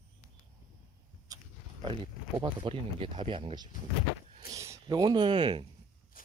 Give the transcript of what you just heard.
빨리 뽑아서 버리는 게 답이 아닌가 싶습니다. 그리고 오늘.